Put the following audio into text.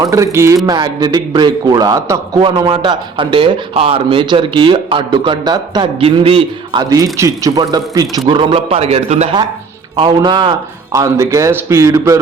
మోటార్కి magnetic break కూడా తక్కువ అన్నమాట. అంటే ఆర్మేచర్కి అడ్డుకట్ట తగ్గింది. అది చిచ్చుపడ్డ పిచ్చి గుర్రంలో పరిగెడుతుంది. అవునా? అందుకే స్పీడ్.